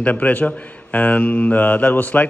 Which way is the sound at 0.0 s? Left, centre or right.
Left.